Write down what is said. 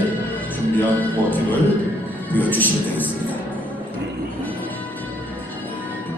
준비한 워킹을 보여주시면 되겠습니다.